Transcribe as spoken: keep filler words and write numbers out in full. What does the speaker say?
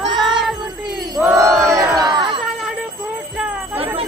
लाडू फुटला.